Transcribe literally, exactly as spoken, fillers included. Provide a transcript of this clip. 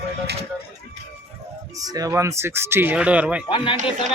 Seven sixty, ఏడు అరవై.